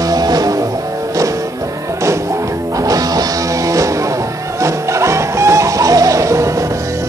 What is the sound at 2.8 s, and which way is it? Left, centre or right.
Music, right.